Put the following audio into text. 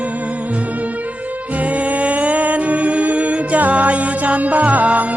เห็นใจฉันบ้าง